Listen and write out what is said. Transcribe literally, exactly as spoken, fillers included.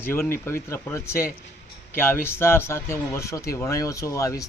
જીવનની પવિત્ર ફરજ છે કે આ વિસ્તાર સાથે હું વર્ષોથી વણાયો છું. આ વિસ્તાર.